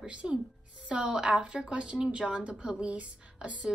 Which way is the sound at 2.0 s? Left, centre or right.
Right.